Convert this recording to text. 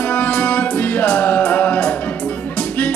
King.